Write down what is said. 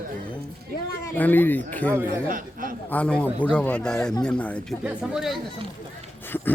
ပန်းလေးတွေခင်းတယ်အားလုံးကဗုဒ္ဓဘာသာရဲ့မျက်နှာတွေဖြစ်တယ်။